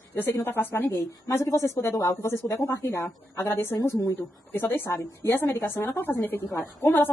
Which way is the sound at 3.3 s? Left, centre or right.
Left.